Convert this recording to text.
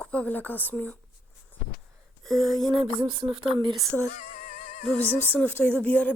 Kupa bile kasmıyor. Yine bizim sınıftan birisi var. Bu bizim sınıftaydı bir ara.